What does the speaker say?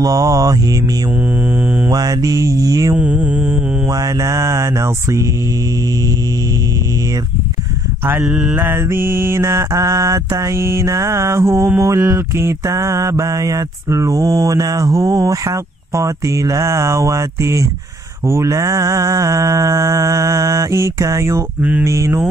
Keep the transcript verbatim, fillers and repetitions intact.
الله من ولي ولا نصير. الذين آتيناهم الكتاب يتلونه حق تلاوته أولئك يؤمنون.